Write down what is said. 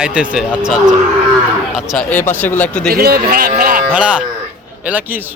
খাইতেছে। আচ্ছা আচ্ছা আচ্ছা, এই পাশেগুলো একটু দেখি। ভেড়া। ভেড়া এলা কি?